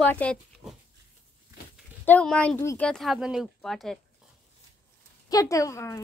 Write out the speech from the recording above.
It. Don't mind, we got have a new bucket. Just don't mind.